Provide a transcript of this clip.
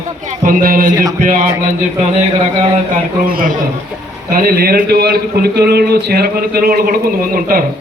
పందాలని చెప్పి, ఆటలు అని చెప్పి అనేక రకాల కార్యక్రమాలు పెడతారు. కానీ లేనంటి వాళ్ళకి కొనుక్కునే వాళ్ళు, చీర కొనుక్కునే వాళ్ళు కూడా కొంతమంది ఉంటారు.